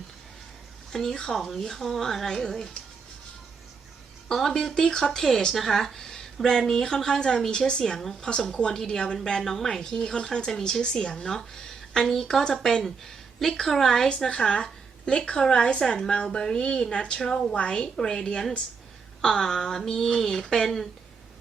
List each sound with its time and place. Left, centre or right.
0.9 s a woman's voice: centre
1.3 s a woman's voice: centre
4.3 s a woman's voice: centre
14.3 s a woman's voice: left
17.2 s a woman's voice: centre
17.5 s a woman's voice: left